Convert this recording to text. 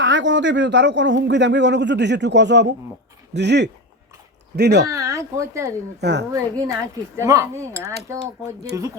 আঁই কোনোদিন তারে কোনো হুমকি দামকি কোনো কিছু দিছি, তুই কস বাবু? দিছি? দিন। না, আঁই কইতে পারিনি। হ্যাঁ। এগিন আঁই কিচ্ছু জানি, আঁই তো কই। কিছু।